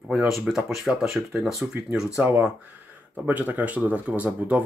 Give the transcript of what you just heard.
Ponieważ żeby ta poświata się tutaj na sufit nie rzucała, to będzie taka jeszcze dodatkowa zabudowa.